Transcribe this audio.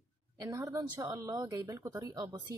النهارده ان شاء الله جايبه لكم طريقه بسيطة.